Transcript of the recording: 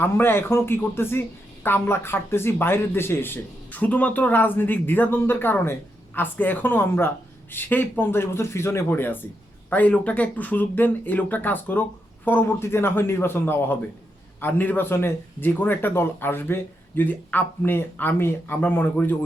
আমরা এখনও কি করতেছি? কামলা খাটতেছি বাইরের দেশে এসে। শুধুমাত্র রাজনৈতিক দ্বিধাদ্বন্দ্বের কারণে আজকে এখনও আমরা সেই 50 বছর পিছনে পড়ে আছি। তাই এই লোকটাকে একটু সুযোগ দেন, এই লোকটা কাজ করুক, পরবর্তীতে না হয় নির্বাচন দেওয়া হবে। আর নির্বাচনে যে কোনো একটা দল আসবে, যদি আপনি আমি আমরা মনে করি যে।